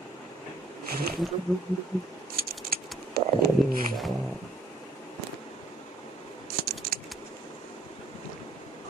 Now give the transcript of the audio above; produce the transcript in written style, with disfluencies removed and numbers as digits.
Aduh, Pak.